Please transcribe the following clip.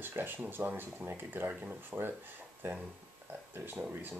Discretion, as long as you can make a good argument for it, then there's no reason.